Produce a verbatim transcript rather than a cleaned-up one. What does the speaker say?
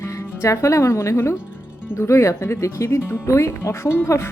যার ফলে আমার মনে হলো দুটোই আপনাদের দেখিয়ে দিই। দুটোই অসম্ভব।